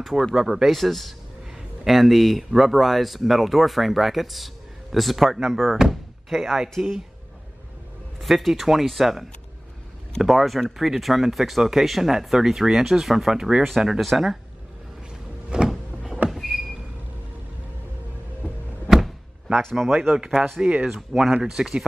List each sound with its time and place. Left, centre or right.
0.0 s speech: centre
8.2 s speech: centre
15.5 s power windows: centre
16.3 s vehicle: centre
19.8 s speech: centre